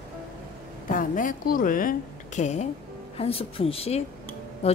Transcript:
다음에 꿀을 이렇게 한 스푼씩.